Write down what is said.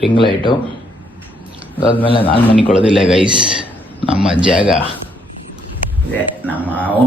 Ring light. ಅದಾದಮೇಲೆ ನಾನು ಮನಿಕೊಳ್ಳೋದಿಲ್ಲ guys. ನಮ್ಮ ಜಾಗ ಇದೆ, ನಮ್ಮ.